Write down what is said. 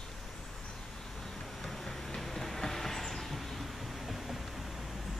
(no speech)